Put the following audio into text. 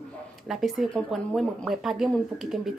L ap eseye konprann mwen, mwen pa gen moun pou ki kenbe.